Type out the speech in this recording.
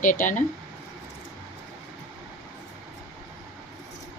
બટેટાના.